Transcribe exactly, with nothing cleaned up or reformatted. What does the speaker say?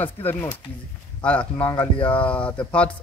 Unasikiza tena usikizi. Haya, tunaangalia the parts.